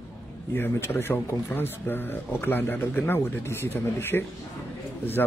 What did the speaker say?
የመጨረሻውን ኮንፈረንስ በኦክላንድ አደርግና ወደ ዲሲ ተመልሼ እዛ።